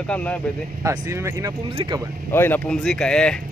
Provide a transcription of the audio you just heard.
Kama nayo by the. Ah, si inapumzika bana. Oh, inapumzika eh.